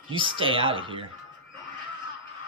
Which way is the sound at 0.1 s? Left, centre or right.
Centre.